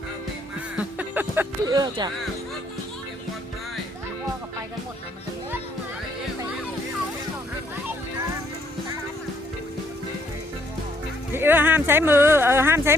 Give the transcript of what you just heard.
พี่เอื้อจ้ะ พ่อกับไปกันหมดมันจะเล่น พี่เอื้อห้ามใช้มือ เออห้ามใช้